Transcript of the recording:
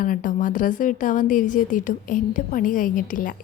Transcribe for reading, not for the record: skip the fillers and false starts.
കേട്ടോ. മദ്രസ വിട്ട് അവൻ തിരിച്ചെത്തിയിട്ടും എന്റെ പണി കഴിഞ്ഞിട്ടില്ല.